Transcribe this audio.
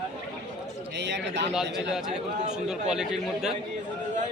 এখানে দুটো লাল চিলে আছে, দেখুন খুব সুন্দর কোয়ালিটির মধ্যে।